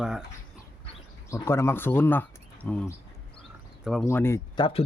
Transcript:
ว่า งวดก่อนมัก 0 เนาะ แต่ว่างวดนี้จับชุด